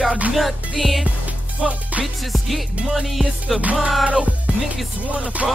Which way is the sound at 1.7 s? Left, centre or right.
Right.